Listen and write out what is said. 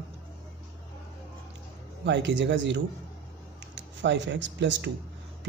y की जगह 0, 5x plus 2।